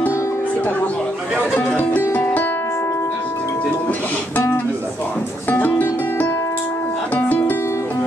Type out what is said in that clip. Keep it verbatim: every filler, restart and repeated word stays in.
C'est pas moi. Non.